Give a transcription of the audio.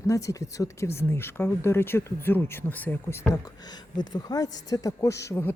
15% знижка. До речі, тут зручно все якось так видвигається. Це також.